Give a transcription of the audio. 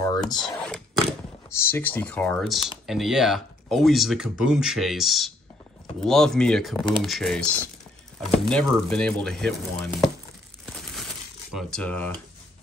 Cards, 60 cards, and yeah, always the Kaboom Chase. Love me a Kaboom Chase. I've never been able to hit one, but